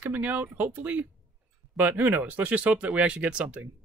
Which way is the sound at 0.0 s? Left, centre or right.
Right.